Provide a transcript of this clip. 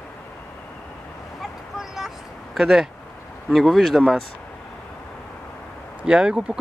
Къде? Не го виждам аз. Я ми го покажи.